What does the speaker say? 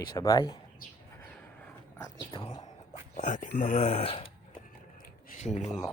Sabay. At ito, ating mga siling.